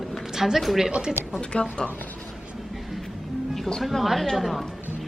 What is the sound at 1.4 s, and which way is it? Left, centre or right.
Speech, left.